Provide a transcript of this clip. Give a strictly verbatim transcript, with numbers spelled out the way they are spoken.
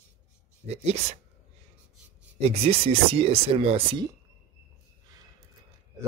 De x existe si et seulement si.